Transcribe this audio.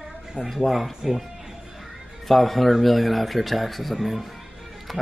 That is wild. Well, 500 million after taxes. I mean,